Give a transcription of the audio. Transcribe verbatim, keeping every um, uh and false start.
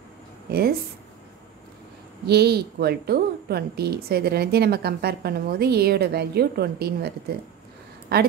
Is A equal to twenty. So இது ரெண்டையும் நம்ம கம்பேர் பண்ணும்போது ஏயோட வேல்யூ டுவெண்ட்டின்னு வருது.